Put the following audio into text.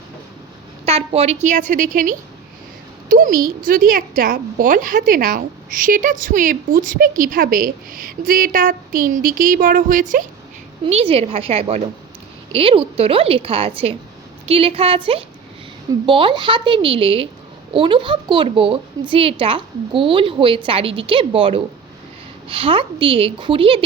তারপরে কি আছে দেখে নি। তুমি যদি একটা বল হাতে নাও, সেটা ছুঁয়ে বুঝবে কিভাবে যে এটা তিন দিকেই বড় হয়েছে? নিজের ভাষায় বলো। এর উত্তরও লেখা আছে। কি লেখা আছে? বল হাতে নিলে অনুভব করব যে এটা গোল হয়ে চারিদিকে বড়। হাত দিয়ে ঘুরিয়ে।